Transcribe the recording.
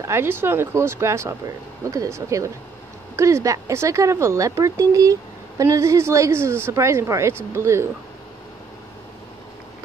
I just found the coolest grasshopper. Look at this. Okay, look. Look at his back. It's like kind of a leopard thingy, but his legs is the surprising part. It's blue.